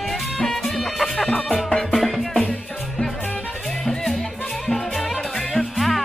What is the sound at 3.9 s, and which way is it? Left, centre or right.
Music, centre.